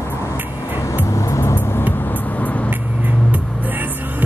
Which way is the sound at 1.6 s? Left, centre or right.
Left.